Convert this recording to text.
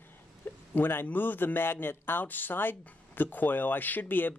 When I move the magnet outside the coil, I should be able